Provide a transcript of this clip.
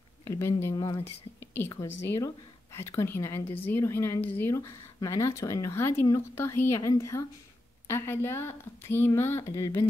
ال bending moment equals zero، فحتكون هنا عند ال zero، هنا عند ال zero، معناته انه هذه النقطة هي عندها أعلى قيمة لل bending.